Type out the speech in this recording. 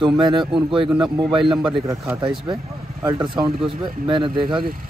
तो मैंने उनको एक मोबाइल नंबर लिख रखा था इस पर, अल्ट्रासाउंड के उस पर। मैंने देखा कि।